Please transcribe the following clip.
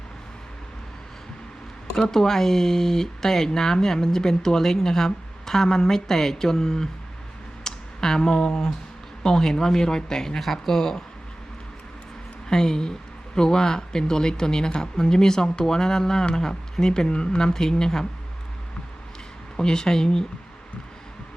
ก็ตัวไอ แตกน้ำเนี่ยมันจะเป็นตัวเล็กนะครับ ถ้ามันไม่แตกจน มองเห็นว่ามีรอยแตกนะครับ ก็ ให้ รู้ว่าเป็นตัวเล็กตัวนี้นะครับ มันจะมี2ตัวนะด้านล่างนะครับ อันนี้เป็นน้ำทิ้งนะครับ ผมจะใช้อย่างนี้